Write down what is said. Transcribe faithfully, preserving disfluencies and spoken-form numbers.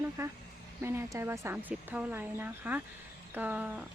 นะคะ ไม่แน่ใจว่า สามสิบ เท่าไหร่นะคะ ก็